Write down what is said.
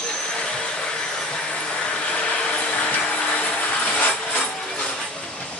(no speech)